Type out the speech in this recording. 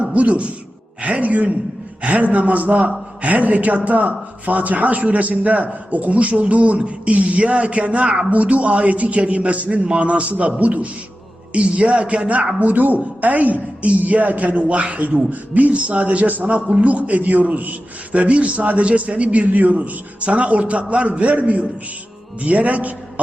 Budur. Her gün, her namazda, her rekatta Fatiha suresinde okumuş olduğun İyyâke na'budu ayeti kerimesinin manası da budur. İyyâke na'budu ey iyyâke nuvahhidu. Bir sadece sana kulluk ediyoruz ve bir sadece seni birliyoruz. Sana ortaklar vermiyoruz diyerek.